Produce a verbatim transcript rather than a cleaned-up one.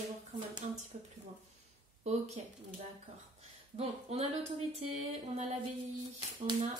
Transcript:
Voir quand même un petit peu plus loin. Ok, d'accord. Bon, on a l'autorité, on a l'abbaye, on a